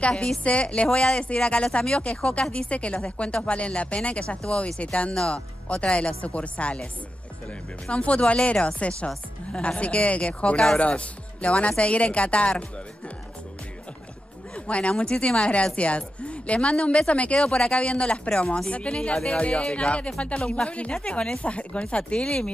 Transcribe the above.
Jocas dice, les voy a decir acá a los amigos que Jocas dice que los descuentos valen la pena y que ya estuvo visitando otra de los sucursales. Excelente. Son futboleros ellos, así que Jocas lo van a seguir en Qatar. Bueno, muchísimas gracias. Les mando un beso, me quedo por acá viendo las promos. Ya tenés la tele, Nadia, te faltan los muebles. Imagínate con esa tele.